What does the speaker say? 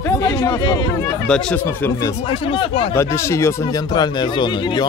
Dar ce să nu filmez? Aici nu se poate. Dar deși eu sunt din centralna zonă, eu